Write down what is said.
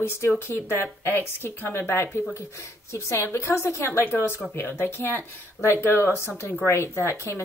We still keep that ex keep coming back. People keep saying, because they can't let go of Scorpio. They can't let go of something great that came